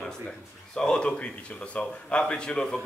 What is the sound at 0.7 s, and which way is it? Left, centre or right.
A man's voice, centre.